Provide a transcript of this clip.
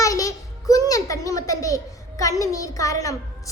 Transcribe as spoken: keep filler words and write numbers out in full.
കുഞ്ഞൻ തണ്ണിമത്തന്റെ കണ്ണുനീർ കാരണം.